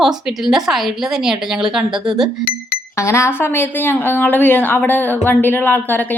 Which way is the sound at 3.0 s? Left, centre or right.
Left.